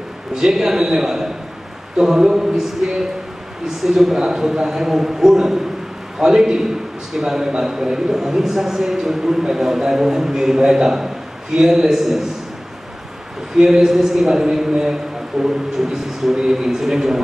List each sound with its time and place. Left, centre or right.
0.3 s a man's voice: centre
13.6 s a man's voice: centre